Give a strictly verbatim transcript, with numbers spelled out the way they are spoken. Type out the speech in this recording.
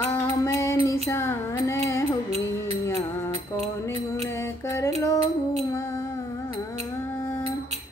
मैं निशान हो गुइया, कौन गुण कर लो गुमान।